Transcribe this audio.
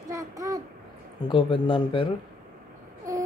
ప్రసాద్. ఇంకో పెద్దనాన్న పేరు?